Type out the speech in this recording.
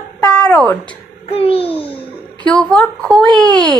Parrot. Queen. Q for queen.